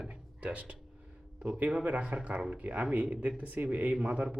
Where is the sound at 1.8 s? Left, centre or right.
Right.